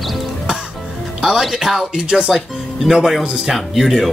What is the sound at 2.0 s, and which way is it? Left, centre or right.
Speech, centre.